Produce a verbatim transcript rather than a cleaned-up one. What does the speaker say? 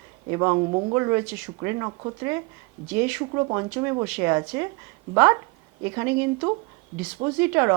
এবং মঙ্গল রয়েছে শুক্রের নক্ষত্রে, যে শুক্র পঞ্চমে বসে আছে, বাট এখানে কিন্তু ডিসপোজিটার।